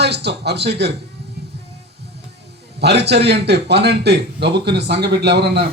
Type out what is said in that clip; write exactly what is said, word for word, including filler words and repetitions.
ఇష్టం అభిషేక్ గారికి. పరిచర్య అంటే, పని అంటే గబుక్కుని సంఘ బిడ్డలు ఎవరన్నా.